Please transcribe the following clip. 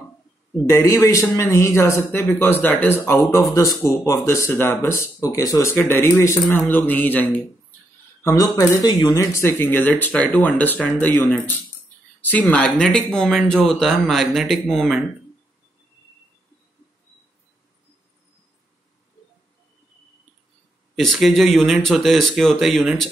Derivation में नहीं जा सकते because that is out of the scope of the syllabus. Okay, so इसके डेरिवेशन में हम लोग नहीं जाएंगे। हम लोग पहले तो यूनिट्स देखेंगे। Let's try to understand the units. See, magnetic moment जो होता है, मैग्नेटिक मोमेंट इसके जो यूनिट्स होते हैं, इसके होते हैं यूनिट्स।